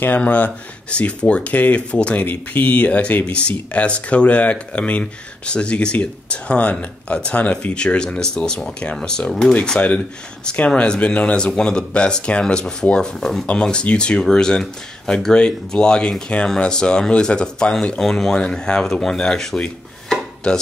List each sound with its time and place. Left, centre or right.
0.0 s speech: left; by 20.6 s centre